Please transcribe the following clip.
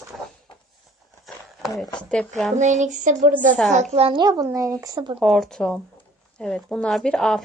Evet, deprem. Bunların ikisi burada Sel. Saklanıyor. Bunların ikisi burada. Hortum. Evet, bunlar bir afet.